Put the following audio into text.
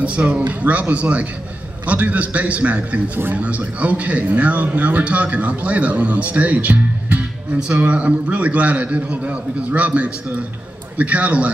And so Rob was like, I'll do this BassMag thing for you. And I was like, okay, now we're talking. I'll play that one on stage. And so I'm really glad I did hold out because Rob makes the Cadillac.